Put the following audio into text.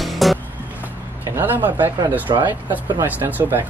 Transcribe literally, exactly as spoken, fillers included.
Okay, now that my background is dried, let's put my stencil back.